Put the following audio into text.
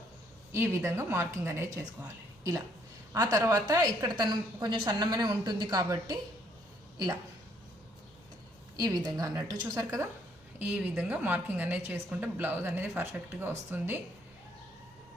ఈ విధంగా మార్కింగ్ అనేది చేసుకోవాలి ఇలా. ఆ తర్వాత ఇక్కడ తను కొంచెం సన్నమనే ఉంటుంది కాబట్టి ఇలా ఈ విధంగా అన్నట్టు చూసారు కదా, ఈ విధంగా మార్కింగ్ అనేది చేసుకుంటే బ్లౌజ్ అనేది పర్ఫెక్ట్గా వస్తుంది.